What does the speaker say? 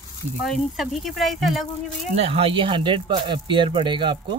और इन सभी की प्राइस अलग होंगी भैया? नहीं, हाँ, ये 100 पेयर पड़ेगा आपको।